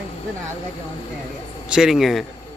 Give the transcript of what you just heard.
நான் அதுக்காச்சும் வந்துட்டேன். சரிங்க.